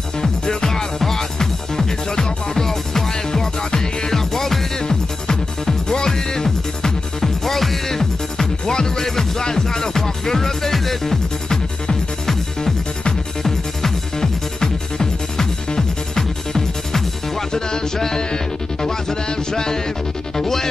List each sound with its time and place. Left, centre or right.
0.2 s music: left
4.1 s music: centre
4.8 s music: left
7.5 s music: centre
8.0 s music: centre
11.4 s music: left
13.4 s music: centre
17.5 s music: left